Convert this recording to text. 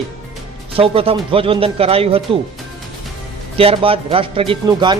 સૌપ્રથમ ધ્વજવંદન કરાયું હતું, ત્યારબાદ રાષ્ટ્રગીતનું ગાન.